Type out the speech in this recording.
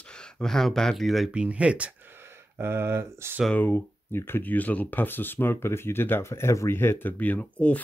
of how badly they've been hit. So you could use little puffs of smoke, but if you did that for every hit, there'd be an awful